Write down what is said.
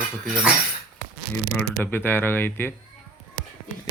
ಕೂತಿದ್ದಾನೆ. ಇದು ನೋಡ್ರಿ, ಡಬ್ಬಿ ತಯಾರಾಗೈತಿ.